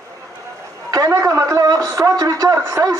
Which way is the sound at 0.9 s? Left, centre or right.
Right.